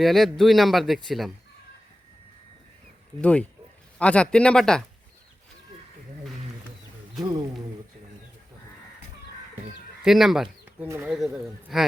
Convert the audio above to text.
সিরিয়ালের 2 নাম্বার দেখছিলাম, 2। আচ্ছা, 3 নাম্বারটা, 3 নাম্বার। 3 নম্বর, এই যে দেখেন। হ্যাঁ।